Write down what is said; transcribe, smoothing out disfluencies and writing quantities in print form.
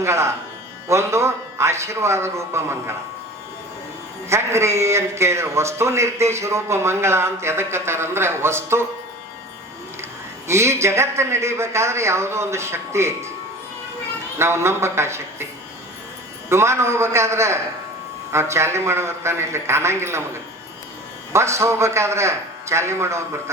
ಮಂಗಳ, ಒಂದು ಆಶೀರ್ವಾದ ರೂಪ ಮಂಗಳ. ಹೆಂಗ್ರಿ ಅಂತ ಕೇಳಿದ್ರೆ, ವಸ್ತು ನಿರ್ದೇಶ ರೂಪ ಮಂಗಳ ಅಂತ ಎದಕ್ಕತ್ತಾರಂದ್ರೆ, ವಸ್ತು ಈ ಜಗತ್ತು ನಡಿಬೇಕಾದ್ರೆ ಯಾವುದೋ ಒಂದು ಶಕ್ತಿ ಐತಿ, ನಾವು ನಂಬಕ ಆ ಶಕ್ತಿ. ವಿಮಾನ ಹೋಗ್ಬೇಕಾದ್ರೆ ನಾವು ಚಾಲನೆ ಮಾಡೋ ಬರ್ತಾನೆ, ಇಲ್ಲಿ ಕಾಣಂಗಿಲ್ಲ ನಮಗೆ. ಬಸ್ ಹೋಗ್ಬೇಕಾದ್ರೆ ಚಾಲನೆ ಮಾಡೋ ಬರ್ತಾನೆ.